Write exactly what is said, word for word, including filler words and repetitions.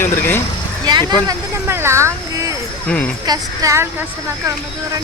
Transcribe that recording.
வந்திருக்கேன். ஏன்னா வந்து நம்ம லாங்கு ம் கஷ்ட டிராவல் கஷ்டமா இருக்கு, ரொம்ப தூரம்.